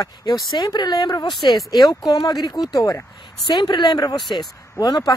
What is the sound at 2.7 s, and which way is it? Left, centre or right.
Speech, left.